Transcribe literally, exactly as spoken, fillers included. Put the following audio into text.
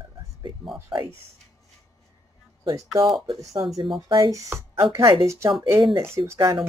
That's a bit in my face. So it's dark, but the sun's in my face. Okay, let's jump in. Let's see what's going on.